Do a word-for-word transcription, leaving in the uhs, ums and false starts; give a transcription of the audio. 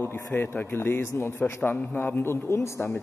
die Väter gelesen und verstanden haben und uns damit